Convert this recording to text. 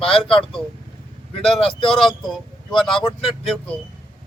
बाहेर काढतो, फीडर रस्त्यावर आणतो किंवा नागोठण्यात ठेवतो.